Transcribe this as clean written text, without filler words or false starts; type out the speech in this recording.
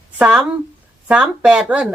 338 ว่า